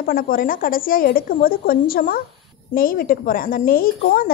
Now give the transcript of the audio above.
பண்ண போகிறேன்னா, கடைசியாக எடுக்கும்போது கொஞ்சமாக நெய் விட்டுக்க போகிறேன். அந்த நெய்க்கும் அந்த